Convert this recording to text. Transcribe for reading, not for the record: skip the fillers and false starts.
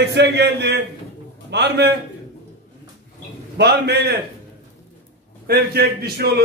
80 geldi. Var mı? Var mı beyler? Erkek dişi olur.